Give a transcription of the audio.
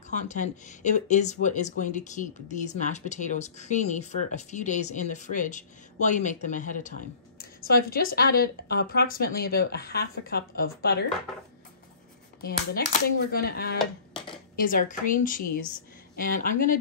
Content, it is what is going to keep these mashed potatoes creamy for a few days in the fridge while you make them ahead of time. So I've just added approximately about a half a cup of butter. And the next thing we're going to add is our cream cheese. And I'm going to